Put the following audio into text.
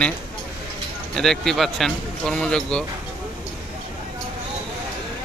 দেখতেই পাচ্ছেন কর্মযোগ্য।